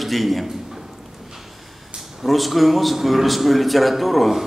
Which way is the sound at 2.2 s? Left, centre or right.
Centre.